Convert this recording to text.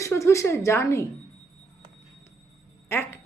শুধু সে জানে। একটা।